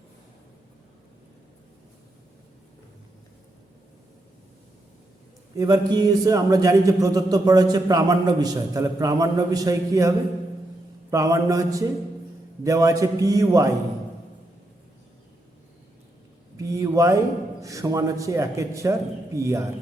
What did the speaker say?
এবার কি হয়েছে, আমরা জানি যে প্রদত্ত পড়া হচ্ছে প্রামাণ্য বিষয়। তাহলে প্রামাণ্য বিষয় কি হবে? প্রামাণ্য হচ্ছে দেওয়া আছে PY, PY সমান হচ্ছে 1/4 PR।